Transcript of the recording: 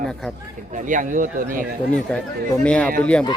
นะครับ เป็นแต่เลี้ยงอยู่ตัวนี้ ครับตัวนี้ก็ตัวแม่เอาไปเลี้ยงไป